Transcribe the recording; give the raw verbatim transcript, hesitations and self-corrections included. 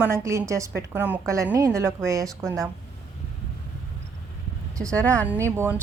మనం క్లీన్ చేసి పెట్టుకున్న ముక్కలన్నీ ఇందులోకి వేసుకుందాం. చూసారా, అన్ని బోన్స్.